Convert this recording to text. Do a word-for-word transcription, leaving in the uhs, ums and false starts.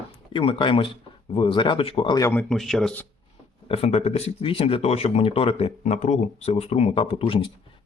І вмикаємось в зарядочку, але я вмикнусь через F N B п'ятдесят вісім для того, щоб моніторити напругу, силу струму та потужність.